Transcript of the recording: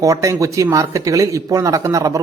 കോട്ടയം, കൊച്ചി മാർക്കറ്റുകളിൽ ഇപ്പോൾ നടക്കുന്ന റബ്ബർ.